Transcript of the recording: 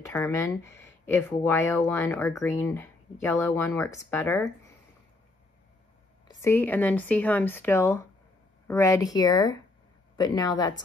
Determine if YO1 or green yellow one works better. See, and then see how I'm still red here, but now that's